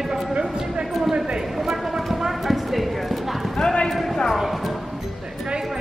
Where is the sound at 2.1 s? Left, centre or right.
Centre.